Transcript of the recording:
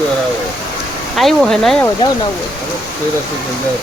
આવ્યો હે ને, આવ્યો, જાવ ને આવો.